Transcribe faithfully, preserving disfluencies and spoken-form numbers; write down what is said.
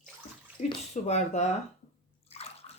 üç su bardağı.